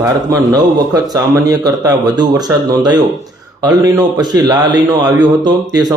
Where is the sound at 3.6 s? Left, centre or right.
Centre.